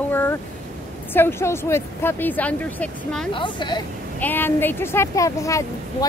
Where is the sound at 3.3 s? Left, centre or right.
Centre.